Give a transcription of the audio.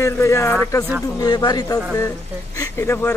লইয়া আর একটা ছোট মেয়ে বাড়িতে আছে, এটা।